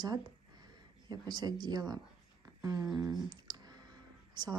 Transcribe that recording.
Я посадила.